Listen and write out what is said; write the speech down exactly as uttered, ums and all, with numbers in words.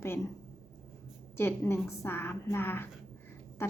เป็น เจ็ดหนึ่งสาม นะคะ ตัด